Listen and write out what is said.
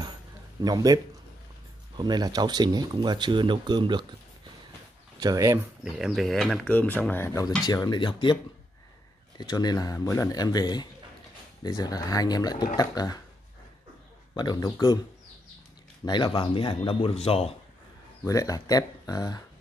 Nhóm bếp. Hôm nay là cháu Sình ấy cũng chưa nấu cơm được, chờ em để em về em ăn cơm xong là đầu giờ chiều em lại đi học tiếp. Thế cho nên là mỗi lần em về ấy, bây giờ là hai anh em lại túc tắc bắt đầu nấu cơm. Nãy là vào Mỹ Hải cũng đã mua được giò với lại là tép.